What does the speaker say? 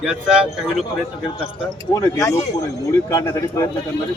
याचा काही लोक प्रयत्न करीत असतात. कोण आहे ते लोक? कोण आहे मोडीत काढण्यासाठी प्रयत्न करणारे?